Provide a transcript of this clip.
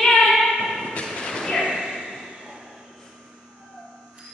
Here.